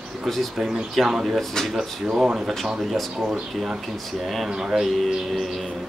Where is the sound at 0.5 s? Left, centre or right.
Centre.